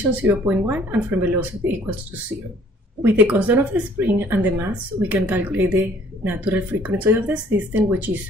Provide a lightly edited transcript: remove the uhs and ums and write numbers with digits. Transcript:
0.1 and from velocity equals to 0. With the constant of the spring and the mass, we can calculate the natural frequency of the system, which is